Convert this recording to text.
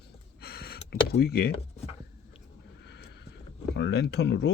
또 보이게 랜턴으로.